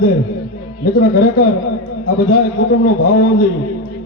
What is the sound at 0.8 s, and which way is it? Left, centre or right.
A man's voice, left.